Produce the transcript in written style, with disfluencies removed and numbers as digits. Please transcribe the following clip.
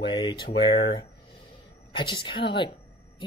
Way to where I just kind of like, you